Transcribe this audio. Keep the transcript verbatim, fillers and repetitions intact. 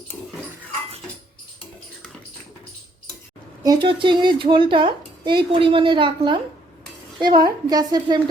এঁচোড় চিংড়ির ঝোলটা এই পরিমাণে রাখলাম। এবার গ্যাসের ফ্লেমটা।